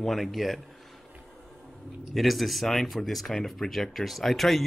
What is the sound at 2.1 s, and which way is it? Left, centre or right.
Speech, centre.